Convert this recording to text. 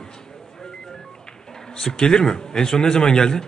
Sık gelir mi? En son ne zaman geldi?